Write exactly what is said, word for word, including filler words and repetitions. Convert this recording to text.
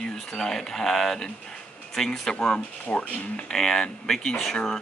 That I had had and things that were important and making sure.